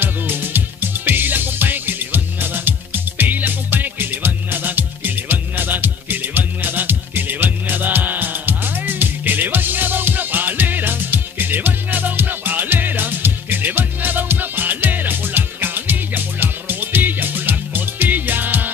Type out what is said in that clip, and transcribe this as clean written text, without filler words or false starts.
Pila, compadre, que le van a dar. Pila, compadre, que le van a dar, que le van a dar, que le van a dar, que le van a dar. Ay, que le van a dar una palera, que le van a dar una palera, que le van a dar una palera por la canilla, por la rodilla, por la costilla.